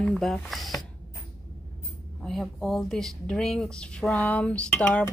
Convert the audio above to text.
Box. I have all these drinks from Starbucks.